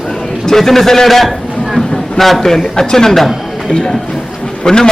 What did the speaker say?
ചേച്ചിന്റെ സ്ഥലം എവിടെ? നാട്ടുകല്ല്. അച്ഛനുണ്ടാ? ഇല്ല. പൊന്നു.